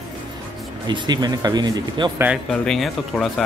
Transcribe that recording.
ऐसी मैंने कभी नहीं देखी थी। और फ्लैट कलरिंग है तो थोड़ा सा।